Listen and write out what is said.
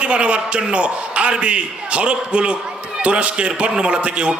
বানাবার জন্য আরবি হরফগুলো তুরস্কের বর্ণমালা থেকে উঠে।